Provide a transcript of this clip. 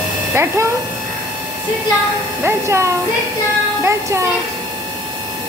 बैठो, Sit down. बैठ जाओ, Sit down. बैठ जाओ।